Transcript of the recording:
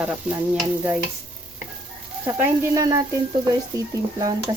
Sarap na niyan, guys. Tsaka hindi na natin to, guys, titimplahan.